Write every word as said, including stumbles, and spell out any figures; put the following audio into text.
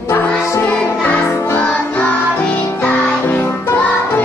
Наче нас воно вітає.